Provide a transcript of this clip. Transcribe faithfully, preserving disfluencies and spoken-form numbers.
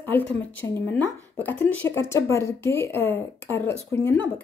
አልተመቸኝም እና በቃ ትንሽ የቀርጨብ አድርጌ ቀረጽኩኝና በቃ።